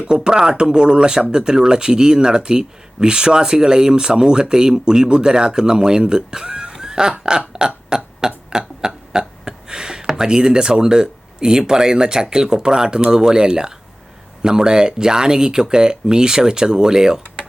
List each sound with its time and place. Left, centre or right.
0.1 s speech: centre
7.9 s burping: centre
8.4 s a sound: centre
9.1 s hiccup: centre
10.2 s speech: centre